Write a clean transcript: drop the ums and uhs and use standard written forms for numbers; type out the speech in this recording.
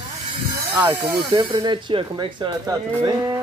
Ah, como sempre, né, tia? Como é que a senhora tá? Tudo bem?